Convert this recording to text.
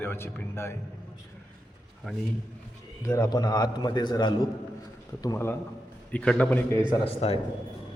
देवाची पिंड आहे. आणि जर आपण आतमध्ये जर आलो तर तुम्हाला इकडनं पण एक यायचा रस्ता आहे.